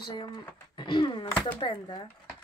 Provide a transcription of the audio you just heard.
Że ją zdobędę.